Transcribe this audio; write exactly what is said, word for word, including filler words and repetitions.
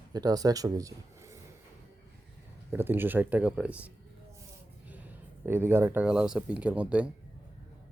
এটা আছে একশো কেজি, এটা তিনশো ষাট টাকা প্রাইস। এইদিকে আরেকটা কালার আছে পিঙ্কের মধ্যে।